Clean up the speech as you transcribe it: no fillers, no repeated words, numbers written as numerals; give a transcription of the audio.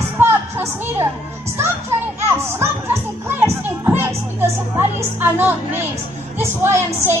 Spark transmitter. Stop turning apps, stop trusting claims and critics because bodies are not names. This is why I'm saying.